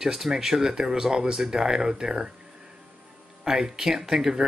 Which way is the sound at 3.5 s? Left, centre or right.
Centre.